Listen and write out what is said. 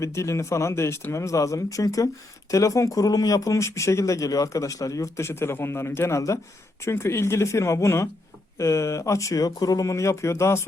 Dilini falan değiştirmemiz lazım. Çünkü telefon kurulumu yapılmış bir şekilde geliyor arkadaşlar, yurt dışı telefonların genelde. Çünkü ilgili firma bunu açıyor, kurulumunu yapıyor. Daha